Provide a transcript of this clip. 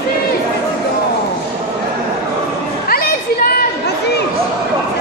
Allez, Dylan! Vas-y.